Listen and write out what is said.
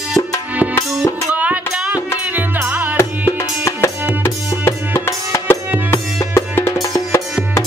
तू आजा गिरधारी।